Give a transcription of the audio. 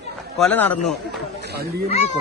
കൊല നടന്നു.